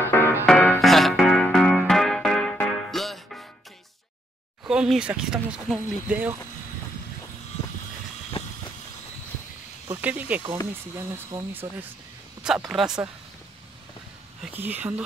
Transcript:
Homies, aquí estamos con un video. ¿Por qué dije homies si ya no es homies? Ahora es what's up, raza. Aquí ando.